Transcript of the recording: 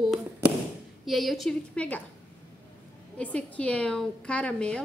E aí eu tive que pegar. Esse aqui é o caramelo.